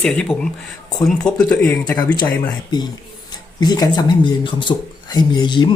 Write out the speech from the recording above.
เศษที่ผมค้นพบด้วยตัวเองจากการวิจัยมาหลายปี วิธีการที่ทำให้เมียมีความสุข ให้เมียยิ้ม